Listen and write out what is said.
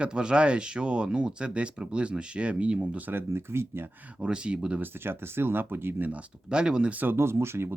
Вважає, що, ну, це десь приблизно ще мінімум до середини квітня у Росії буде вистачати сил на подібний наступ. Далі вони все одно змушені будуть.